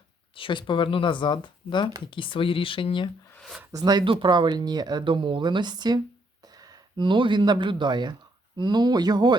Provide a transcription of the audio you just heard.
Щось поверну назад, да? Якісь свої рішення. Знайду правильні домовленості. Ну, він наблюдає. Ну, його.